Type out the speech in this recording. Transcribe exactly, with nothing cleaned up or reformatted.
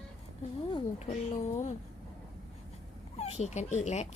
โอ้หูทวนลม ขี่กันอีกแล้ว